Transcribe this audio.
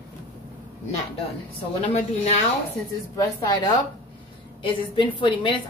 Not done. So what I'm going to do now, since it's breast side up, is it's been 40 minutes.